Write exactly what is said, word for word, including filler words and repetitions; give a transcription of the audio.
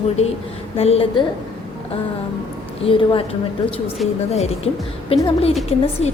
കൂടി നല്ലത് ഈ ഒരു water metro choose ചെയ്യുന്നതായിരിക്കും. പിന്നെ നമ്മൾ ഇരിക്കുന്ന സീറ്റ്.